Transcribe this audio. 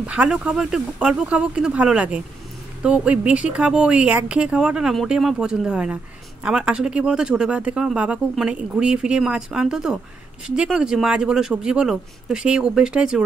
ভালো খাবো, একটু অল্প খাবো কিন্তু ভালো লাগে। তো ওই বেশি খাবো, ওই একঘেয়ে খাওয়াটা না মোটেই আমার পছন্দ হয় না। আমার আসলে কী বলতো, ছোটোবেলা থেকে আমার বাবা খুব মানে ঘুরিয়ে ফিরিয়ে মাছ আনতো, তো যে কোনো কিছু মাছ বলো সবজি বলো, তো সেই অভ্যেসটাই।